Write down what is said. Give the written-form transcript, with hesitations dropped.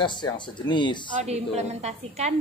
Yang sejenis. Oh, diimplementasikan.